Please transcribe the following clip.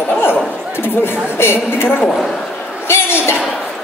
Nicaragua. Nicaragua.